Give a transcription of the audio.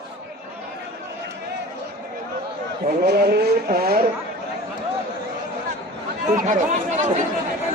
অমর Ali আর।